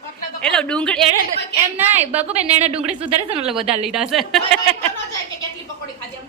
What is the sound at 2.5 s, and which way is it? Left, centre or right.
Speech, right.